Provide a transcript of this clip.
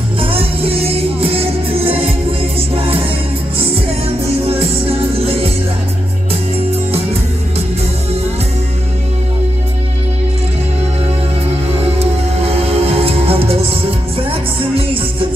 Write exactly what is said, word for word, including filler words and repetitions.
I can't get the language right. Just tell me what's not later. I'm also vaccinista.